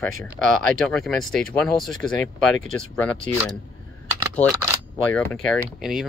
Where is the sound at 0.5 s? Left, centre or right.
Centre.